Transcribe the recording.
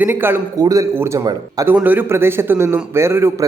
ഇതിനേക്കാളും കൂടുതൽ ഊർജം വേണം. അതുകൊണ്ട് ഒരു പ്രദേശത്തു നിന്നും വേറൊരു